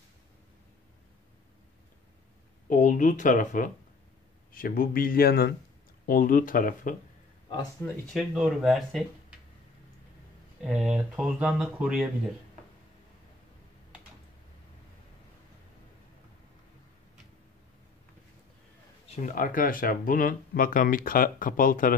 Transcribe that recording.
Olduğu tarafı, işte bu bilyanın olduğu tarafı aslında içeri doğru versek tozdan da koruyabilir. Şimdi arkadaşlar bunun bakın bir kapalı tarafı.